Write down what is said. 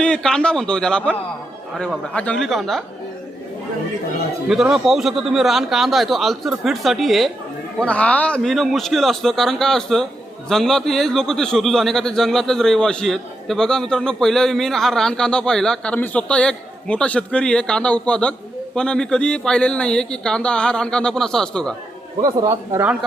कांदा म्हणतो त्याला आपण. अरे बापरे, हा जंगली कांदा. मित्रांनो, पाहू शकता तुम्ही, रान कांदा आहे तो अल्सर फिटसाठी आहे. पण हा मिळणं मुश्किल असतं, कारण काय असतं, जंगलात हेच लोक ते शोधू जाणे का ते जंगलातलेच रहिवासी आहेत. ते बघा मित्रांनो, पहिल्या मी हा रान कांदा पाहिला, कारण मी स्वतः एक मोठा शेतकरी आहे, कांदा उत्पादक, पण मी कधी पाहिलेलं नाही आहे की कांदा हा रान कांदा पण असा असतो का. बघा सर, रान.